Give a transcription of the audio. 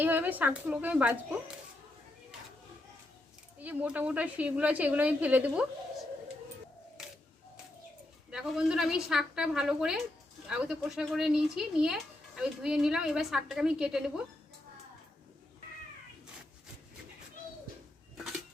এইভাবে শাকগুলোকে আমি বাছবো। এই যে মোটা মোটা শিরগুলো আছে এগুলো আমি ফেলে দেবো। দেখো বন্ধুরা, আমি শাকটা ভালো করে আগুতে পরিষ্কার করে নিয়েছি, নিয়ে আমি ধুয়ে নিলাম। এবার শাকটাকে আমি কেটে নেব।